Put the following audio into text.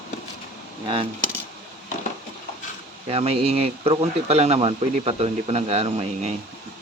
Yan. Kaya may ingay. Pero konti pa lang naman, pwede pa to, hindi pa nag-anong maingay.